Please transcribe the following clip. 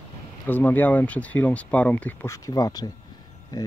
Rozmawiałem przed chwilą z parą tych poszukiwaczy.